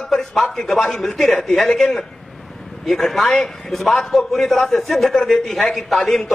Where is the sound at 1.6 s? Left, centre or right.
Centre.